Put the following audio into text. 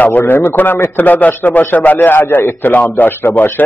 تصور نمی کنم اطلاع داشته باشه، ولی اگر اطلاع داشته باشه.